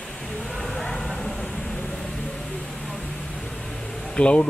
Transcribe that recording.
Cloud.